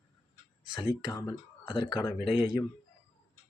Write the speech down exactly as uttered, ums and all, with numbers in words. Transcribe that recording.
சலிக்காமல் அதற்கான விடையையும்.